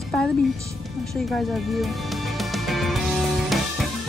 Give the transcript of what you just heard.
By the beach. I'll show you guys our view.